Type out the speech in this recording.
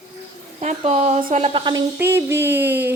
Tapos, wala pa kaming TV.